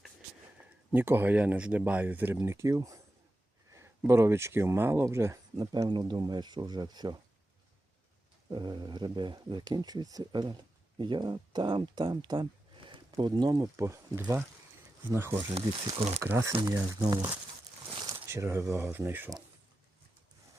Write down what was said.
Нікого я не здибаю з грибників. Боровичків мало вже, напевно, думаю, що вже все. Гриби закінчуються, але я там, там, там по одному, по два знаходжу. Дивіться, кого красень я знову чергового знайшов.